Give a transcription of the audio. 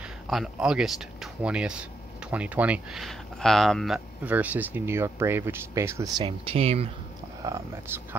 On August 20th, 2020, versus the New York Brave, which is basically the same team. That's